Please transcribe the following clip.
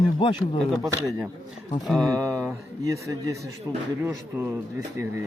Не бачив даже. Это последнее. Офигеть. А, если 10 штук берешь, то 200 гривен.